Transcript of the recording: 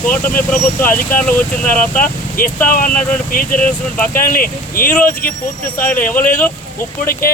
కూటమి ప్రభుత్వం అధికారంలో వచ్చిన తర్వాత ఇస్తామన్నటువంటి ఫీజు రీయింబర్స్మెంట్ బకాయిల్ని ఈ రోజుకి పూర్తి స్థాయిలో ఇవ్వలేదు. ఇప్పటికే.